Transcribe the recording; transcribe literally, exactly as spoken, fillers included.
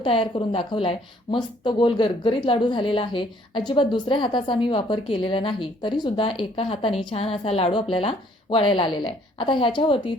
तयार करून दाखवलाय. मस्त गोल गरगरीत लाडू झालेला आहे. अजिबात दुसऱ्या हाताचा मी वापर केलेला नाही, तरीसुद्धा एका हाताने छान असा लाडू आपल्याला वळायला आलेला आहे. आता ह्याच्यावरती.